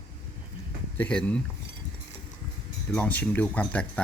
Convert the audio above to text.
จะเห็น เดี๋ยวลองชิมดูความแตกต่าง